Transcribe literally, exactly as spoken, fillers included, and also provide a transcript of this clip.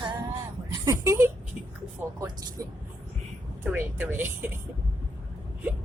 ค่ะ กูโฟโคจิ ตเวตเว。